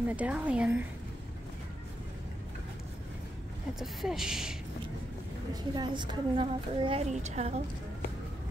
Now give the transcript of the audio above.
Medallion. It's a fish. If you guys couldn't already tell.